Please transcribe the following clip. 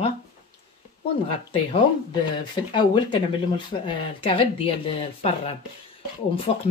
ونغطيهم. في الأول كنعمل لهم الكاغيط ديال الفران، ومن فوق.